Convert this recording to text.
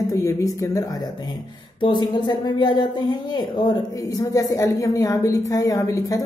तो ये भी इसके अंदर आ जाते हैं। तो सिंगल सेल में भी आ जाते हैं ये, और इसमें जैसे एल्गी हमने यहाँ भी लिखा है, यहाँ भी लिखा है, तो।